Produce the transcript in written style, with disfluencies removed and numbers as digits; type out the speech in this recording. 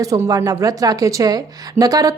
સોમવારના વ્રત રાખે છે. નકારાત્મક.